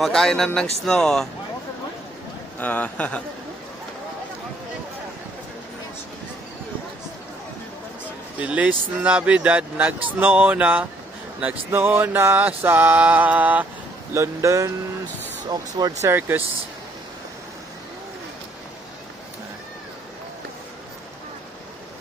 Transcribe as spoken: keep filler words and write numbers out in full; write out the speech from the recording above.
Kumakain na ng snow. Ah. Feliz Navidad, nag-snow na. Nag-snow na sa London Oxford Circus.